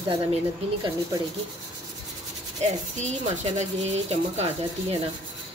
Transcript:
ज़्यादा मेहनत भी नहीं करनी पड़ेगी। ऐसी माशाल्लाह ये चमक आ जाती है ना।